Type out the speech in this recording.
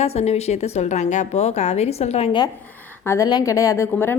சொன்ன விஷயத்த சொல்கிறாங்க. அப்போது காவேரி சொல்கிறாங்க, அதெல்லாம் கிடையாது, குமரன்.